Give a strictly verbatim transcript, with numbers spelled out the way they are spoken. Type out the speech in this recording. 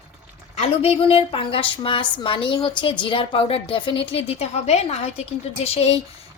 আলু বেগুনের পাঙ্গাস মাছ মানেই হচ্ছে জিরার পাউডার ডেফিনেটলি দিতে হবে, না হয়তো কিন্তু যে সেই।